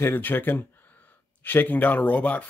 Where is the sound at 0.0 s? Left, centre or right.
Left.